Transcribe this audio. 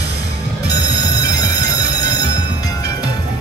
(no speech)